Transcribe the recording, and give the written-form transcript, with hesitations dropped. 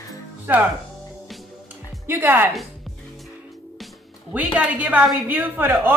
So, you guys, we got to give our review for the